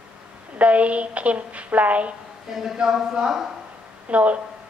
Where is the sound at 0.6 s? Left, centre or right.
Right.